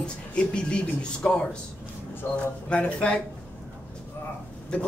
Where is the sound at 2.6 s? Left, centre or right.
Left.